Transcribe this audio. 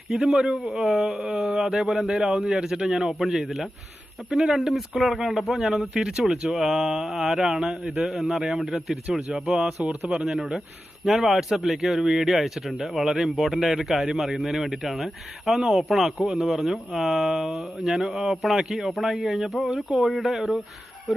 ഇതും ഒരു അതേപോലെ എന്തെങ്കിലും ആവുമെന്ന് വിചാരിച്ചിട്ട് ഞാൻ ഓപ്പൺ ചെയ്തില്ല. പിന്നെ രണ്ട് മിസ് കോൾ കിടക്കണ കണ്ടപ്പോൾ ഞാനൊന്ന് തിരിച്ചു വിളിച്ചു. ആരാണ് ഇത് എന്നറിയാൻ വേണ്ടിയിട്ട് തിരിച്ചു വിളിച്ചു. അപ്പോൾ ആ സുഹൃത്ത് പറഞ്ഞു എന്നോട്, ഞാൻ വാട്സപ്പിലേക്ക് ഒരു വീഡിയോ അയച്ചിട്ടുണ്ട്, വളരെ ഇമ്പോർട്ടന്റ് ആയൊരു കാര്യം അറിയുന്നതിന് വേണ്ടിയിട്ടാണ്, അതൊന്ന് ഓപ്പൺ ആക്കൂ എന്ന് പറഞ്ഞു. ഞാൻ ഓപ്പണാക്കി കഴിഞ്ഞപ്പോൾ ഒരു കോഴിയുടെ ഒരു